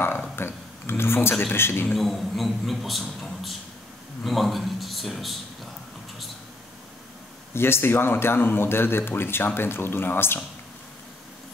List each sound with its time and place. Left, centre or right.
0.4 s a sound: left
1.4 s speech: left
1.9 s a man's voice: centre
7.5 s speech: left